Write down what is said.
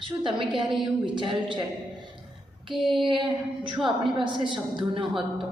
શું તમે ક્યારેય એવું વિચાર્યું છે કે જો આપણી પાસે શબ્દો ન હોત તો?